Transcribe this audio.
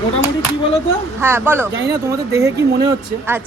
মোটামুটি কি বলো তো? হ্যাঁ বলো। জানি না তোমাদের দেখে কি মনে হচ্ছে। আচ্ছা।